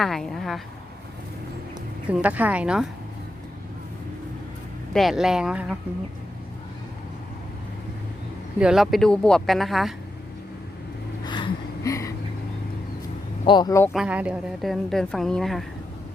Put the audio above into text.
ายนะคะ ถึงตะข่ายเนาะ แดดแรงนะคะ เดี๋ยวเราไปดูบวบกันนะคะ โอ้รกนะคะ เดี๋ยวเดินฝั่งนี้นะคะ